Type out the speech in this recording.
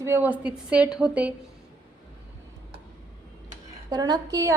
व्यवस्थित सेट होते. तर नक्की.